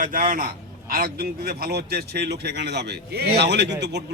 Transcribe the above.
যায় না, আর একজন ভালো হচ্ছে সেই লোক সেখানে যাবে, তাহলে কিন্তু ভোট।